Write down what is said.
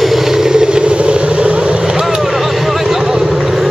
Oh, daar gaat er nog een. Oh.